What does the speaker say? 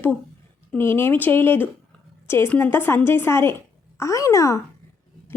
నేనేమి చేయలేదు, చేసినంత సంజయ్ సారే. ఆయన?